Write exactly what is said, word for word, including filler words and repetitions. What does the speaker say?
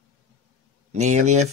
Nearly a